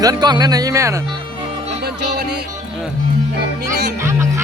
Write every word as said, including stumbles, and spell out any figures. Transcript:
ขินกล้องนั่นนะอีแม่น่ะ ลำเพลินโชว์วันนี้ เออ นะครับมีงาน